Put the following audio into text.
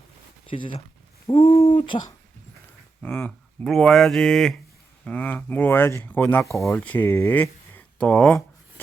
치즈자. 우자. 물고 와야지. 물고 와야지. 거기 낳고, 옳지. 또.